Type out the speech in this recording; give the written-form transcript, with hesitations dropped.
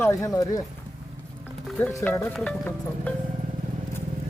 आहे ना रे, ते शरडाकडे कुठं चाललंय?